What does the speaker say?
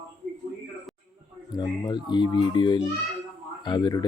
നമ്മൾ ഈ വീഡിയോയിൽ അവരുടെ.